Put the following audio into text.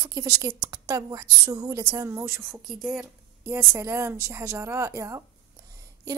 شوفوا كيفاش كيتقطع بواحد السهولة تامة، وشوفوا كي داير، يا سلام، شي حاجة رائعة.